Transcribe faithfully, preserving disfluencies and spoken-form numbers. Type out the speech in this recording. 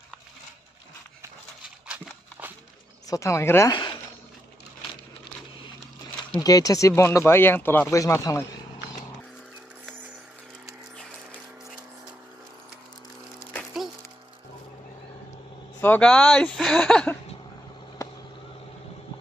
So thanglai gra. Gate si bondo bai yang tolar bai ma thanglai. So guys.